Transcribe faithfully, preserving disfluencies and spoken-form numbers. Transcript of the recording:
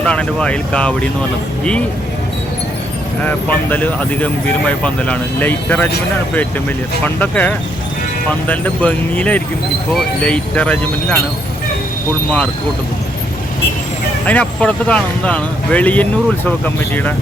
അതുകൊണ്ടാണ് എന്റെ വായിൽ കാവടി എന്ന് പറഞ്ഞത്. ഈ പന്തൽ അതിഗംഭീരമായ പന്തലാണ്. ലൈറ്റ് അറേഞ്ച്മെന്റാണ് ഇപ്പോൾ ഏറ്റവും വലിയ. പണ്ടൊക്കെ പന്തലിന്റെ ഭംഗിയിലായിരിക്കും, ഇപ്പോൾ ലൈറ്റ് അറേഞ്ച്മെൻറ്റിലാണ് ഫുൾ മാർക്ക് കൊടുക്കുന്നത്. അതിനപ്പുറത്ത് കാണുന്നതാണ് വെളിയന്നൂർ ഉത്സവ കമ്മിറ്റിയുടെ.